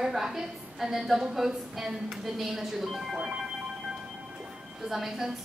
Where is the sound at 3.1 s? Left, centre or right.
Centre.